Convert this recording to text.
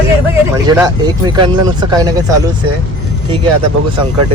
म्हणजे ना एकमेकांना नुसतं काही ना काही चालूच आहे. ठीक आहे, आता बघू संकट.